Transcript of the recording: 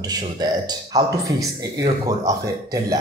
To show that how to fix a error code of a Dell.